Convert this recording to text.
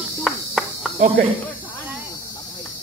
Ok.